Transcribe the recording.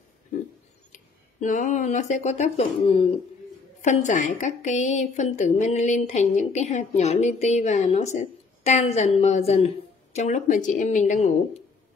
Nó sẽ có tác dụng phân giải các cái phân tử melanin thành những cái hạt nhỏ li ti và nó sẽ tan dần, mờ dần trong lúc mà chị em mình đang ngủ.